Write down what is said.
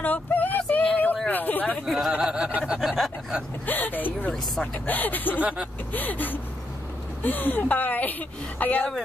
Christina Aguilera. Okay, you really sucked at that. All right, I got.